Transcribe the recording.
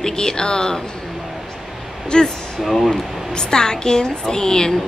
To get just stockings and